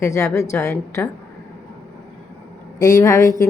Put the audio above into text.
যাবে জয়েন্টটা। এইভাবেই কিন্তু।